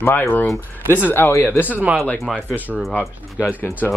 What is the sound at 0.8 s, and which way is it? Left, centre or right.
Speech, right.